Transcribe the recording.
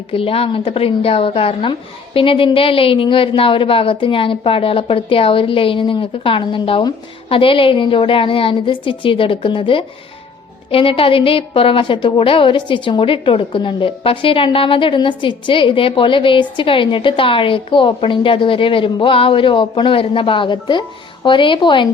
അങ്ങനത്തെ പ്രിന്റ് ആവുക കാരണം. പിന്നെ ഇതിന്റെ ലൈനിങ് വരുന്ന ആ ഒരു ഭാഗത്ത് ഞാനിപ്പോൾ അടയാളപ്പെടുത്തിയ ആ ഒരു ലൈന് നിങ്ങൾക്ക് കാണുന്നുണ്ടാവും. അതേ ലൈനിലൂടെയാണ് ഞാനിത് സ്റ്റിച്ച് ചെയ്തെടുക്കുന്നത്. എന്നിട്ട് അതിന്റെ ഇപ്പുറം വശത്തു കൂടെ ഒരു സ്റ്റിച്ചും കൂടി ഇട്ട് കൊടുക്കുന്നുണ്ട്. പക്ഷേ രണ്ടാമത് ഇടുന്ന സ്റ്റിച്ച് ഇതേപോലെ വേസ്റ്റ് കഴിഞ്ഞിട്ട് താഴേക്ക് ഓപ്പണിന്റെ അതുവരെ വരുമ്പോൾ ആ ഒരു ഓപ്പൺ വരുന്ന ഭാഗത്ത് ഒരേ പോയിന്റ്.